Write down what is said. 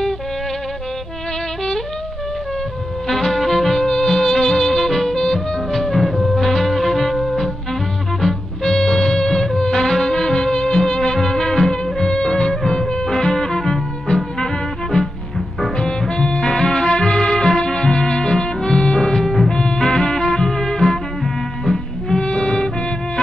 (no speech)